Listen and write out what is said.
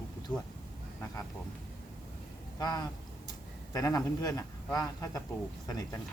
ปู่ทวด นะครับผม ก็ จะแนะนำเพื่อนๆนะว่าถ้าจะปลูกเสน่ห์จันทร์